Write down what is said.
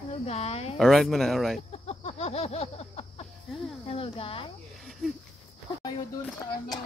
Hello guys. Alright muna, alright. Hello guys. Tayo dun sa ano.